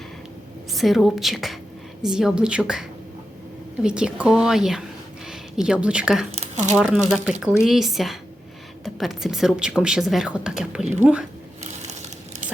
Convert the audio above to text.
Сиропчик з яблучок витікає. Яблучка гарно запеклися. Тепер цим сиропчиком ще зверху так я полю.